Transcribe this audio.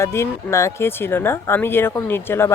দিন না খেয়ে ছিল না। আমি যেরকম নির্জলা।